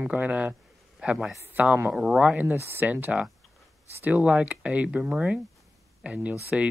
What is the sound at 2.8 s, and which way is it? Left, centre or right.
Speech, right.